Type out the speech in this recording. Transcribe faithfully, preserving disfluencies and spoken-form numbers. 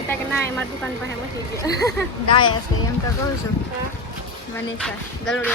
કે ના, એ મારી દુકાન પાસે મૂકી ગયો. ડાયા છે એમ તો કહું છું. મનીષા ગલોડિયા.